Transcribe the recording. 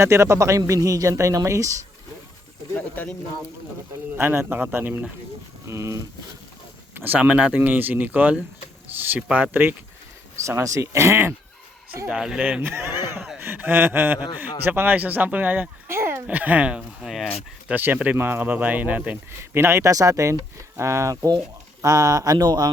Natira pa ba kayong binhi dyan tayo ng mais? Naitanim na. Ah, nakatanim na. Kasama natin ngayon si Nicole, si Patrick, saka si Darlene. Isa pa nga, isang sample nga yan. Ayan. Tapos syempre mga kababayan natin. Pinakita sa atin kung ano ang